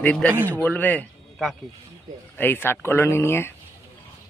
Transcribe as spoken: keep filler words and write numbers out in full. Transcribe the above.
দীপদা কিছু বলবে? কাকে? এই ষাট কলোনি নিয়ে।